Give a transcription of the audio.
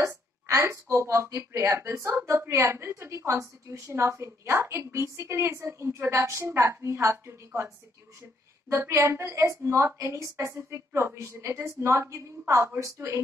And scope of the preamble. So the preamble to the Constitution of India, it basically is an introduction that we have to the Constitution. The preamble is not any specific provision. It is not giving powers to any